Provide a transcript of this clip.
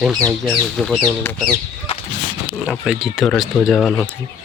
આવી ગયા છે. જો તમને બતાવું, આપણે જીતો રસ્તો જવાનો છે.